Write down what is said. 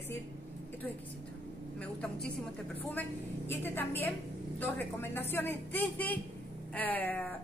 Decir, esto es exquisito. Me gusta muchísimo este perfume. Y este también, dos recomendaciones desde